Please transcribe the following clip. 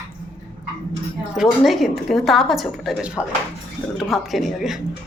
রোদ নেই কিন্তু, কিন্তু তাপ আছে ওপরটায়, বেশ ভালো। একটু ভাত খেয়ে নিই আগে।